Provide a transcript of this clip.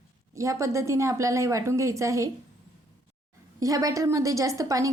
ह्या पद्धतीने आपल्याला हे वाटून घ्यायचं आहे. ह्या बॅटरमध्ये जास्त पाणी.